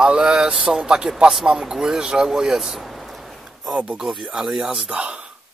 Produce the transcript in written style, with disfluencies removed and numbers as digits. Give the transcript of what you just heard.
Ale są takie pasma mgły, że o Jezu. O bogowie, ale jazda.